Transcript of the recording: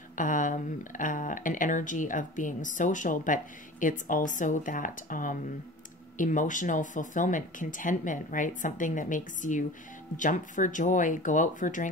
An energy of being social, but it's also that emotional fulfillment, contentment, right? Something that makes you jump for joy, go out for drinks.